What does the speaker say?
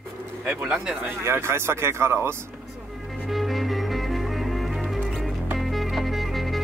Hey, wo lang denn eigentlich? Ja, Kreisverkehr geradeaus.